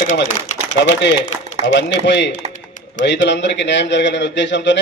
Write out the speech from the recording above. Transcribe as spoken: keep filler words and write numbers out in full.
అది. కాబట్టి అవన్నీ పోయి రైతులందరికీ న్యాయం జరగాలనే ఉద్దేశంతోనే.